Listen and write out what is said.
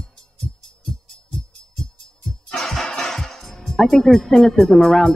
I think there's cynicism around.